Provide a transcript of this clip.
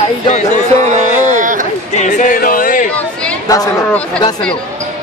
Que se lo dé. Que se lo dé. Dáselo, dáselo.